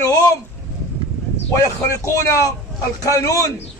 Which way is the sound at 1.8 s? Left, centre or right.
Left.